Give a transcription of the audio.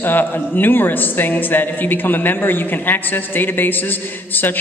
Numerous things that if you become a member, you can access databases such